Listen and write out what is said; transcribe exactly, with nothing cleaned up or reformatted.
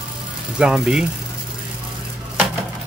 Zombie.